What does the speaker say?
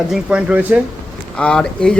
Charging point রয়েছে। আর এই